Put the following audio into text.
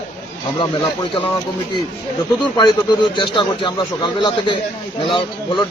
আমরা মেলা পরিচালনা কমিটি যতদূর পারি ততদূর চেষ্টা করছি। আমরা সকালবেলা থেকে মেলা।